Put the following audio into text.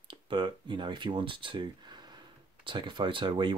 But you know, if you wanted to take a photo where you